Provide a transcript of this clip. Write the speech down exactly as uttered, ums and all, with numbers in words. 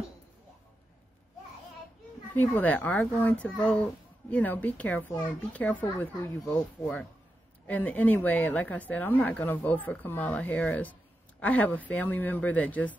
People that are going to vote, you know, be careful. Be careful with who you vote for. And anyway, like I said, I'm not gonna vote for Kamala Harris. I have a family member that just